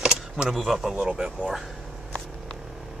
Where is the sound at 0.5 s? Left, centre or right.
Centre.